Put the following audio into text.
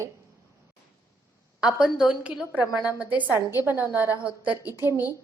आपण 2 किलो प्रमाणामध्ये सांडगे बनवणार आहोत. तर इथे मी